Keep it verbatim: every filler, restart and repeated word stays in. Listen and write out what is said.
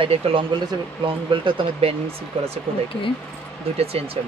সাইডে একটা long belt আছে, লং বেল্টটা তোমার ব্যান্ডিং সিল করা আছে খোদাই করে, দুইটা চেঞ্জ।